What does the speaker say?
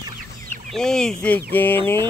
Easy, Guinea.